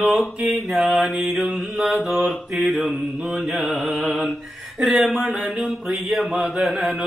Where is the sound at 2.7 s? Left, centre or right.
Centre.